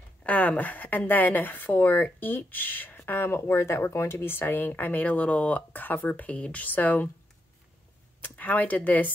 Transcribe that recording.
And then for each word that we're going to be studying, I made a little cover page. So how I did this